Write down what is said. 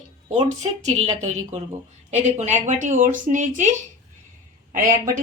ওটসের চিল্লা তৈরি করব। এই দেখুন, এক বাটি ওটস নিয়েছি আর এক বাটি।